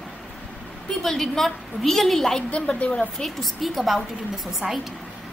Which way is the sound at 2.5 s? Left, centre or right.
Left.